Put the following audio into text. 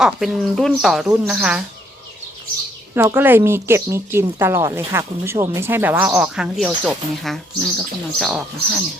ออกเป็นรุ่นต่อรุ่นนะคะ เราก็เลยมีเก็บมีกินตลอดเลยค่ะ คุณผู้ชมไม่ใช่แบบว่าออกครั้งเดียวจบไงคะนี่ก็กำลังจะออกนะคะเนี่ย